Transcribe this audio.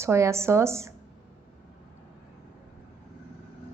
Soya sauce.